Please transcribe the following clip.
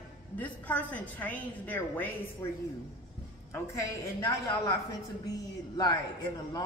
This person changed their ways for you, okay? And now y'all are fit to be like in a long